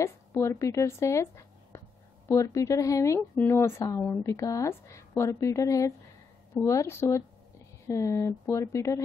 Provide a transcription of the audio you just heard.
Poor Peter says, poor Peter having no sound because poor Peter has poor, so poor Peter.